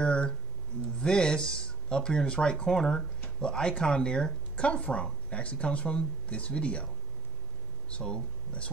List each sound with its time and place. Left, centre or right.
0.0 s a sound: left
1.0 s speech: centre
7.9 s speech: centre